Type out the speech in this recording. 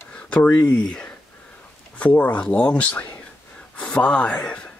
3, 4, a long sleeve. 5.